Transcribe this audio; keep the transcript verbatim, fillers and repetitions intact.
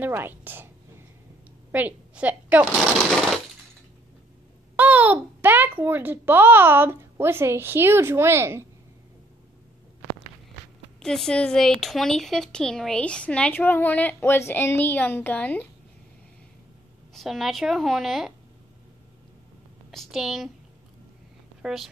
The right. Ready, set, go. Oh, backwards Bob with a huge win. This is a twenty fifteen race. Nitro Hornet was in the Young Gun. So Nitro Hornet, Sting versus